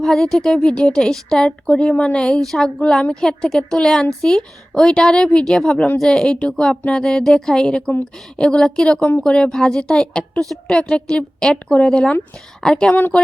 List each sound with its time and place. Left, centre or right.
0.0 s a woman's voice: centre
12.9 s speech: left